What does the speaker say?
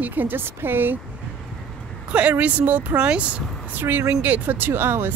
You can just pay quite a reasonable price, 3 ringgit for 2 hours.